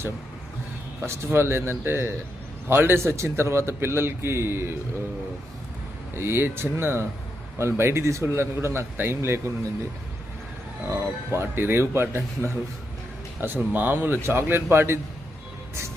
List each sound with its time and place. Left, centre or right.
1.0 s a man's voice: right
6.1 s a man's voice: right
10.8 s a man's voice: right